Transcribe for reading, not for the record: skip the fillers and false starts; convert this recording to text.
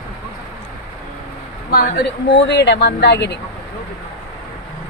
ഒരു മൂവിയുടെ മന്ദാകിനി.